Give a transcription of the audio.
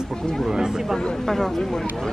Спасибо. Пожалуйста.